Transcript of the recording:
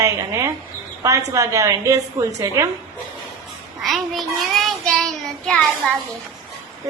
અને 5 વાગે આવે. ડે સ્કૂલ છે કેમ? 4 વાગે.